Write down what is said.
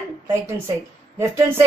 Right hand side, left hand side.